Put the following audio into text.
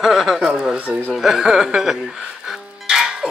I was about to say something.